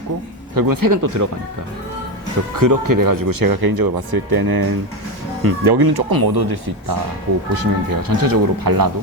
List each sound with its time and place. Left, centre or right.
0.5 s speech: right
2.6 s speech: right